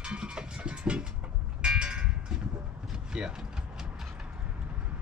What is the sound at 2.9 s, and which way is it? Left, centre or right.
Mechanisms, centre.